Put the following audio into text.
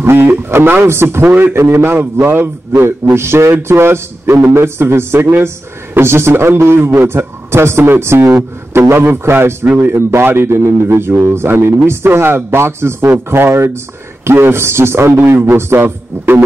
The amount of support and the amount of love that was shared to us in the midst of his sickness is just an unbelievable testament to the love of Christ really embodied in individuals. I mean, we still have boxes full of cards, gifts, just unbelievable stuff in the